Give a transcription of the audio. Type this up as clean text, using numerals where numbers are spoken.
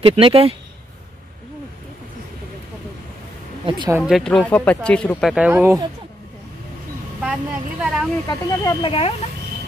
कितने का है? अच्छा, जेट्रोफा 25 रुपए का है वो। बाद में अगली बार आऊंगी, कटिंग अभी आप लगाए हो ना?